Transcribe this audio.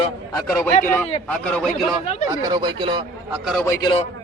11 रुपये किलो, 11 रुपये किलो, 11 रुपये किलो, 11 रुपये किलो.